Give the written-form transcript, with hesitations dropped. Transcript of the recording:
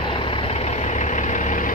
(no speech)